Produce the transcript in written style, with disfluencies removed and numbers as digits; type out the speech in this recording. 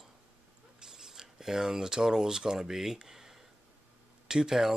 And the total is going to be £2.